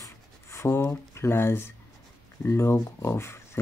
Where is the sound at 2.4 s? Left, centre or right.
Left.